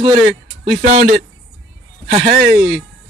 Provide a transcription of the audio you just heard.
Twitter. We found it. Hey.